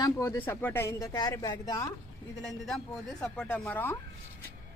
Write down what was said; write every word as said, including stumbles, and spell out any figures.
தான் போகுது சப்போட்டா. இந்த கேரி பேக் தான், இதுலேருந்து தான் போகுது சப்போட்டா மரம்.